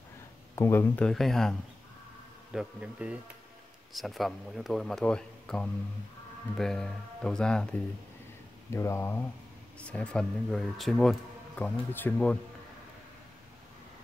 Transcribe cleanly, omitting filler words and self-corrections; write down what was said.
cung ứng tới khách hàng được những cái sản phẩm của chúng tôi mà thôi. Còn về đầu ra thì điều đó sẽ phần những người chuyên môn, có những cái chuyên môn.